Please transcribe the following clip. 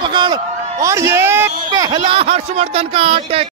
पकड़ और ये पहला हर्षवर्धन का टैकल।